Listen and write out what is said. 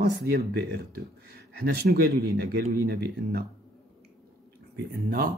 Masse ديال Br2. حنا شنو قالوا لينا؟ قالوا لينا بان.